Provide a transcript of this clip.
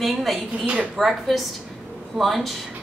Thing that you can eat at breakfast, lunch,